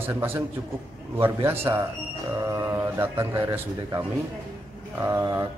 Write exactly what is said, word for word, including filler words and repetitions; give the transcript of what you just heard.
Pasien-pasien cukup luar biasa eh, datang ke R S U D kami. Eh,